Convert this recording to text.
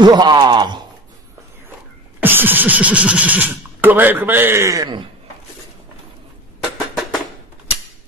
Wah. Keren, keren.